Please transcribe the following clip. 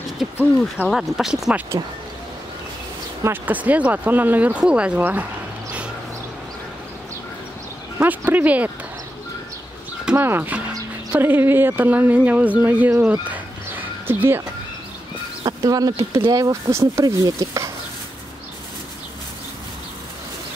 Степуша, ладно, пошли к Машке. Машка слезла, а то она наверху лазила. Маш, привет! Маш, привет, она меня узнает. Тебе от Ивана Пепеляева вкусный приветик.